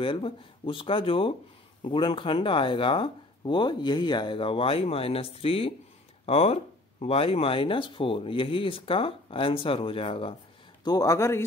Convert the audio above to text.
12, उसका जो गुणनखंड आएगा वो यही आएगा, y minus 3 और y minus 4, यही इसका आंसर हो जाएगा। तो अगर इस